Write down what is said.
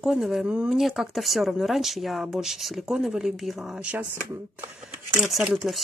Силиконовые. Мне как-то все равно. Раньше я больше силиконовые любила, а сейчас мне абсолютно все.